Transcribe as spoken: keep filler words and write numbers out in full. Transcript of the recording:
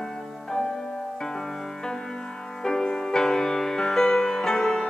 (no speech)